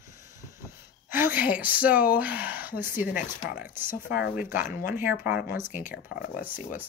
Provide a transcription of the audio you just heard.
Okay, so let's see the next product. So far, we've gotten one hair product, one skincare product. Let's see what's